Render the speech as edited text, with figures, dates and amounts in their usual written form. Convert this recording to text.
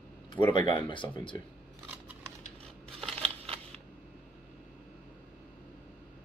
What have I gotten myself into?